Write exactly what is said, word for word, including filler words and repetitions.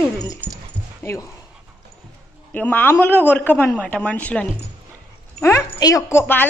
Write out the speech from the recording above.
చూడండి, ఇగో ఇక మామూలుగా కొరకమన్నమాట మనుషులని. ఇక వాళ్ళ.